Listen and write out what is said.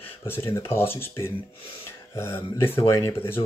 But I said in the past it's been Lithuania, but there's